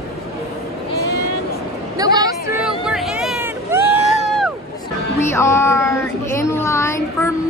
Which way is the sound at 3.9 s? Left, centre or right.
Centre.